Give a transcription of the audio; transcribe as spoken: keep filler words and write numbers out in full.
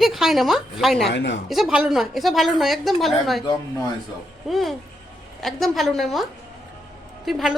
খায় না মা, খায় না। খায় না। এসব ভালো নয়, এসব ভালো নয়, একদম ভালো নয়। একদম নয় সব। হুম, একদম ভালো নয় মা, তুই ভালো।